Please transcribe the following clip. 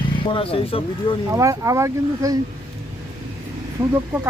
সেই সব ভিডিও নিয়ে আবার কিন্তু সেই সুদক্ষ।